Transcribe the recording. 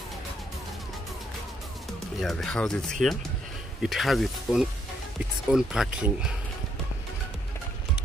Yeah, the house is here. It has its own parking.